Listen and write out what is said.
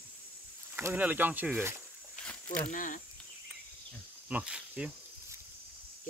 មើលគ្នាលើចង់ឈឺហើយ ពួកណា មកពី។